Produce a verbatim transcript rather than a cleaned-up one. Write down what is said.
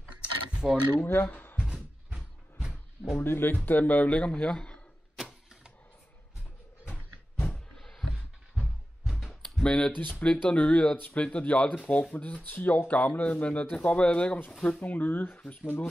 For nu her. Må vi lige lægge dem, jeg lægger dem her. Men uh, de splinter nye, og splinter de er aldrig brugt, men de er så ti år gamle, men uh, det kan godt være, jeg ved ikke, om man skal købe nogle nye, hvis man nu